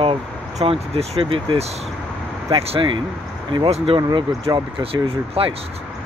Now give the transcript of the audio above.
Of trying to distribute this vaccine, and he wasn't doing a real good job because he was replaced.